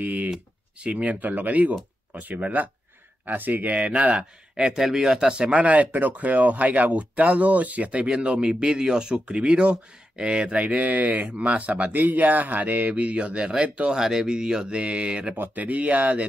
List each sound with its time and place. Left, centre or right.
0.0 s speech: right
4.6 s speech: centre
5.5 s speech: right
15.3 s speech: right